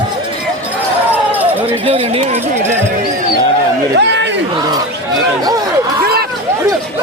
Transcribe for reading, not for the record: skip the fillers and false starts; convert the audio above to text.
ఎవరు ఇడ్లీ ఎవరు అండి? ఇడ్లీ.